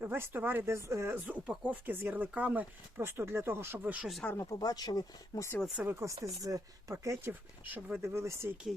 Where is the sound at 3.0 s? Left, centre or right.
Right.